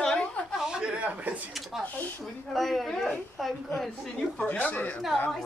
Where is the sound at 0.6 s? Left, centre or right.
Centre.